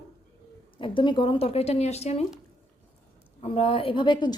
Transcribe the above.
একদমই গরম তরকারিটা নিয়ে আসছি আমি। আমরা এভাবে একটু।